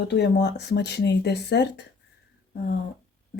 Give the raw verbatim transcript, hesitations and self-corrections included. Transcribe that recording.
Готуємо смачний десерт.